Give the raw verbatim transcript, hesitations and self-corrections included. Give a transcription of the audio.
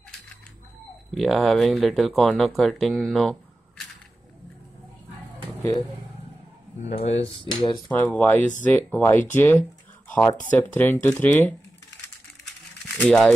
We are having little corner cutting now. Okay, now is here's my Y J, Y J heart shape three into three. Yeah.